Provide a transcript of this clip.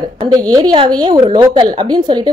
அந்த ஏரியாவையே ஒரு லோக்கல் அப்படின்னு சொல்லிட்டு.